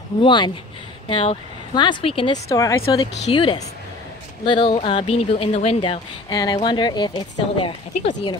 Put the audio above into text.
One. Now, last week in this store, I saw the cutest little Beanie Boo in the window, and I wonder if it's still there. I think it was a unicorn.